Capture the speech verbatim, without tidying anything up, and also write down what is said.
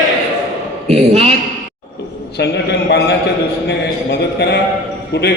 संघटन बांधण्याच्या दृष्टीने मदत करा. कुठे?